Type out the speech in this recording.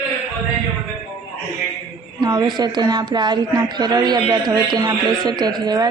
હવે છે તેને આપણે આ રીતના ફેરવ્યા બાદ હવે તેને આપણે છે તે રહેવા.